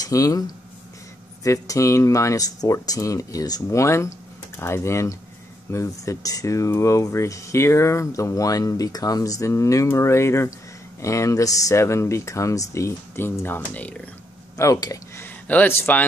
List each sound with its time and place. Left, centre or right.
0.0 s speech: left
3.8 s speech: left; by 14.0 s centre
14.6 s speech: left
15.2 s a sound: centre
15.7 s speech: left